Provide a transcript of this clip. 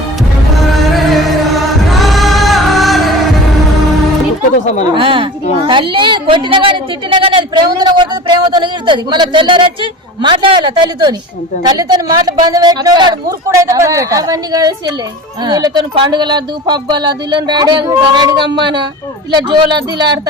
కుక్కతో సమానం. తల్లి కొట్టినా గానీ తిట్టినా గానీ అది ప్రేమతోనే కొడుతుంది, ప్రేమతోనే తిడుతుంది. మళ్ళీ తెల్లారొచ్చి మాట్లాడాలి తల్లితోని. తల్లితోని మాటలు బంద్ పెట్టినోడు మూర్ఖుడు అయితే బంద్ పెట్టాలి. అవన్నీ కాదు చెల్లె, వీళ్ళతో పండుగలద్దు, పబ్బాలద్దు, ఇలా రెడీ అమ్మానా, ఇలా జోలద్దు, ఇలా ఆడతా.